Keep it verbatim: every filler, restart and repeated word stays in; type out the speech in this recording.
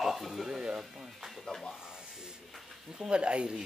Tidurnya ya apa? Ini kok nggak ada air?